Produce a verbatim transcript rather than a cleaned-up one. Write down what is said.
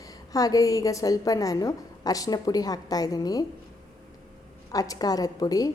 ಹಾಗೆ ಈಗ ಸ್ವಲ್ಪ ನಾನು ಅರಿಶಿನ ಪುಡಿ ಹಾಕ್ತಾಯಿದ್ದೀನಿ, ಅಚ್ಕಾರದ ಪುಡಿ.